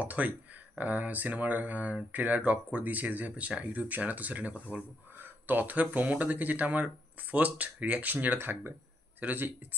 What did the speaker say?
অথই সিনেমার trailer drop করে দিয়েছে SVF YouTube channel, তো সেটা নিয়ে কথা বলবো। তো অথই প্রোমোটা দেখে যেটা আমার ফার্স্ট রিয়াকশন যেটা থাকবে সেটা হচ্ছে ইটস